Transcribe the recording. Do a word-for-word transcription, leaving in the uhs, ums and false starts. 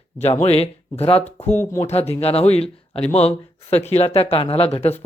ज्यामुळे घरात खूप मोठा धिंगाणा होईल आणि मग सखीला त्या कान्हाला घटस्फोट.